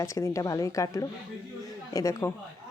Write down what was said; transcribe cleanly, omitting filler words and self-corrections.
আজকে দিনটা ভালোই কাটলো। এ দেখো।